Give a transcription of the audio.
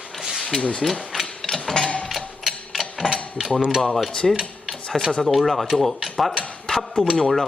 이것이 보는 바와 같이 살살살 올라가지고 top 부분이 올라가.